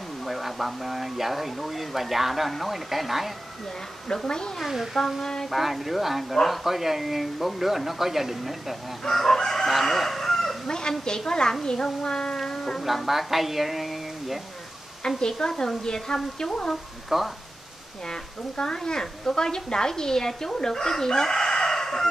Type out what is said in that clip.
Bà vợ thì nuôi bà già đó, nói cái nãy. Dạ, được mấy người con? Ba đứa, rồi nó có bốn đứa, nó có gia đình hết rồi, ba đứa. Mấy anh chị có làm gì không? Cũng làm ba cây vậy. Dạ. Anh chị có thường về thăm chú không? Có. Dạ, cũng có ha. Cô có giúp đỡ gì chú được cái gì không?